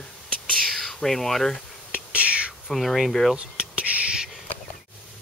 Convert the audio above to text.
Rainwater from the rain barrels.